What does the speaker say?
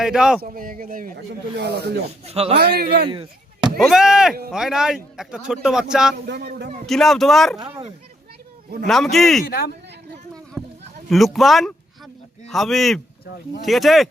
এটাও হবে, হয় নাই। একটা ছোট্ট বাচ্চা, কি নাম তোমার? নাম কি? লুকমান হাবিব। ঠিক আছে।